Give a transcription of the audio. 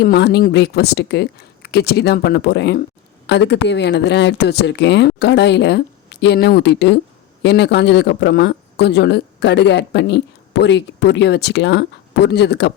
Morning பிரேக்ஃபாஸ்ட்டுக்கு கிச்சடி தான் பண்ண போகிறேன். அதுக்கு தேவையானதெல்லாம் எடுத்து வச்சுருக்கேன். கடாயில் எண்ணெய் ஊற்றிட்டு எண்ணெய் காஞ்சதுக்கப்புறமா கொஞ்சோண்டு கடுகு ஆட் பண்ணி பொரிய வச்சுக்கலாம். பொரிஞ்சதுக்கப்புறம்.